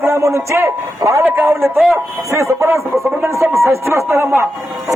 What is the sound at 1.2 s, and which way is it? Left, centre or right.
A man's voice, right.